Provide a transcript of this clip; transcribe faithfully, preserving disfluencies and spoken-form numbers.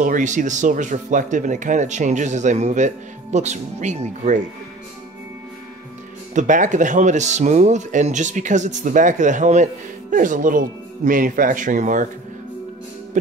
You see the silver's reflective and it kind of changes as I move it. Looks really great. The back of the helmet is smooth, and just because it's the back of the helmet, there's a little manufacturing mark. But